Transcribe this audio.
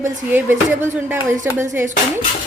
ఏ vegetables ఉంటే ఆ vegetables వేసుకుని.